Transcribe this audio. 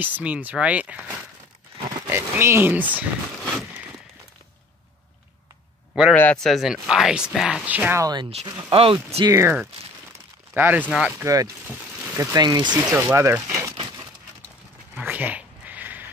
This means, right? It means whatever that says, an ice bath challenge. Oh dear. That is not good. Good thing these seats are leather. Okay.